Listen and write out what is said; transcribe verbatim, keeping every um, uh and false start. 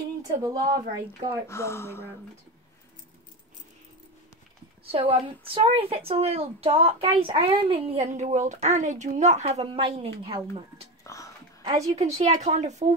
Into the lava. I got it wrong way round. So, um, sorry if it's a little dark, guys. I am in the underworld and I do not have a mining helmet. As you can see, I can't afford